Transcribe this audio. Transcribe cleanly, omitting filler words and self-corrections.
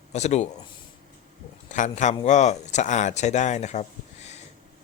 วัสดุ ทานทำก็สะอาดใช้ได้นะครับ